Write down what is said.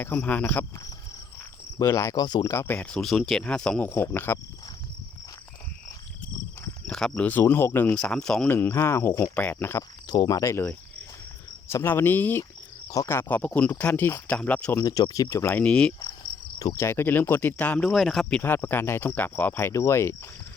เข้ามานะครับ เบอร์ไลน์ก็ 0980075266 นะครับ หรือ 0613215668 นะครับ โทรมาได้เลย สำหรับวันนี้ขอกราบขอบพระคุณทุกท่านที่ตามรับชมจนจบคลิปจบไลฟ์นี้ ถูกใจก็อย่าลืมกดติดตามด้วยนะครับ ผิดพลาดประการใดต้องกราบขออภัยด้วย